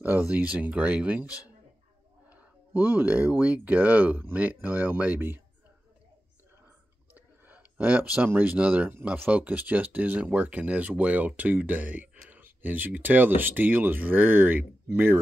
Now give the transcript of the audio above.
Of these engravings. Ooh, there we go. Well, maybe. Well, for some reason or other, my focus just isn't working as well today. As you can tell, the steel is very mirror.